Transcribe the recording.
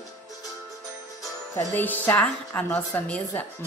Para deixar a nossa mesa